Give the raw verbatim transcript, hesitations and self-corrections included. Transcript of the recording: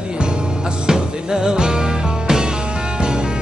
Has ordenado.